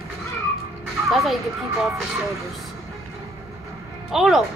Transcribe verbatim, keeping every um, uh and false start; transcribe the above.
That's how you get people off your shoulders. Oh no!